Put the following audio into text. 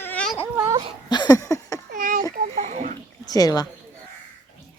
சரி வா.